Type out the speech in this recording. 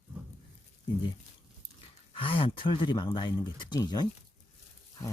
이제 하얀 털들이 막 나 있는 게 특징이죠.